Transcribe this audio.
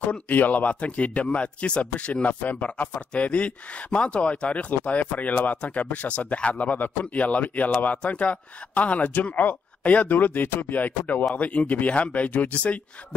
2020-kii dhammaadkiisa bishii Nofembar 4-teedii. Maanta oo ay taariikhdu tahay 24-ka bisha saddexaad 2022-ka, ahna Jumco, ayaa dowladda Etoobiya ay ku dhawaaqday in gebi ahaanba ay joojisay.